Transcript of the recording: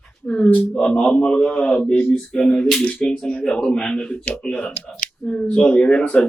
Normal గా babies కి అనేది డిస్టెన్స్ అనేది ఎవరు మ్యాండేటరీ చెప్పలేరంట. సో అది ఏదైనా.